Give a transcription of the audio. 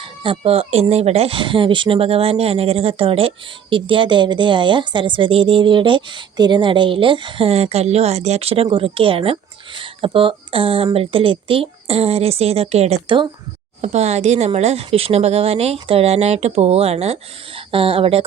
അപ്പോൾ ഇന്നിവിടെ വിഷ്ണു ഭഗവാന്റെ അനുഗ്രഹത്തോടെ വിദ്യാദേവതയായ സരസ്വതീ ദേവിയുടെ തിരുനടയിൽ കല്ലു ആദ്യാക്ഷരം കുറിക്കുകയാണ്. അപ്പോൾ അമ്പലത്തിലെത്തി രസീതൊക്കെ എടുത്തു. അപ്പോൾ ആദ്യം നമ്മൾ വിഷ്ണു ഭഗവാനെ തൊഴാനായിട്ട് പോവുകയാണ്. അവിടെ.